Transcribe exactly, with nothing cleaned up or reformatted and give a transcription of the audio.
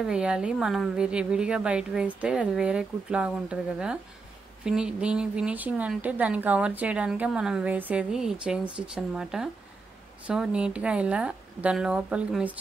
వేయాలి. మనం విడి విడిగా బయట వేస్తే అది వేరే కుట్లాగా ఉంటుంది కదా. ఫిని దీని ఫినిషింగ్ అంటే దాన్ని కవర్ చేయడానికే మనం వేసేది ఈ చైన్ స్టిచ్ అనమాట. సో నీట్గా ఇలా దాని లోపలికి మిస్.